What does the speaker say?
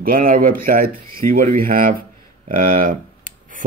Go on our website, see what we have.